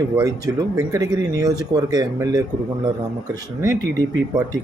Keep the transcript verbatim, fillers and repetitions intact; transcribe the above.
వైద్యులు వెంకటగిరి నియోజకవర్గ MLA Kurugondla రామకృష్ణని TDP party.